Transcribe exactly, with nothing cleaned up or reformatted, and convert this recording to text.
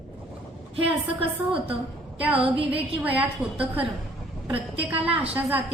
हे असं कसं होतं? त्या अविवेकी वयात होतं खरं. प्रत्येकाला अशा जाती.